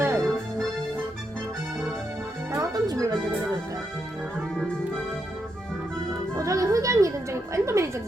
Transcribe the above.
난 어떤 집을 만드는 게 좋을까요? 저기 흑양이 등장했고 엔더맨이.